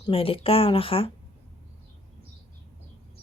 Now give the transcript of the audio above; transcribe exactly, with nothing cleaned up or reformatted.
หมายเลขเก้านะคะ